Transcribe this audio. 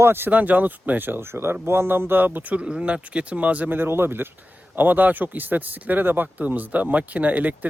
O açıdan canlı tutmaya çalışıyorlar. Bu anlamda bu tür ürünler tüketim malzemeleri olabilir. Ama daha çok istatistiklere de baktığımızda makine, elektrik